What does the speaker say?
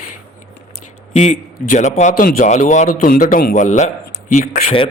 ఈ జలపాతం జాలువారుతుండటం వల్ల ఈ